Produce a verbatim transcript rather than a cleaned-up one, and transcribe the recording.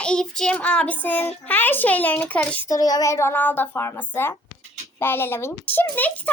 Elifciğim abisinin her şeylerini karıştırıyor ve Ronaldo forması. Böyle Lavin. Şimdi kitap.